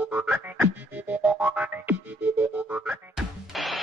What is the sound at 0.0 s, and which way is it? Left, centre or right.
Music, centre.